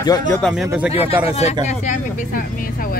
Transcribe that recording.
Yo también pensé que iba a estar reseca. Que hacía mi bisabuela.